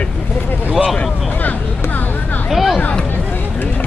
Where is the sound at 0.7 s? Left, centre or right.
Centre.